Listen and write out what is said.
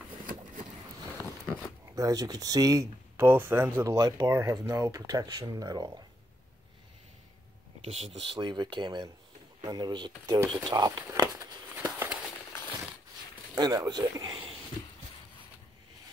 But as you can see, both ends of the light bar have no protection at all. This is the sleeve it came in, and there was a top, and that was it.